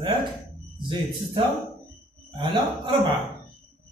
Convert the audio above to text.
زائد 6 على 4.